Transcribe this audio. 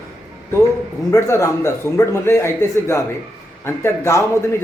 तो हुंबरटचा रामदास, हुंबरटमधले ऐतिहासिक गाव आहे आणि त्या गावामध्ये मी.